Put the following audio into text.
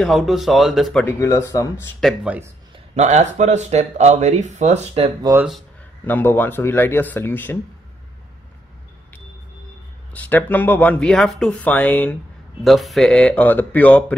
How to solve this particular sum stepwise. Now as per a step, our very first step was number 1. So we write here solution. Step number 1, we have to find the pure